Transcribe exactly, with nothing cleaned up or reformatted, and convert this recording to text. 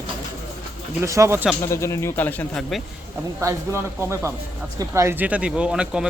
এগুলো সব হচ্ছে আপনাদের জন্য নিউ কালেকশন থাকবে এবং প্রাইসগুলো অনেক কমে পাবেন। আজকে প্রাইস যেটা দিব অনেক কমে।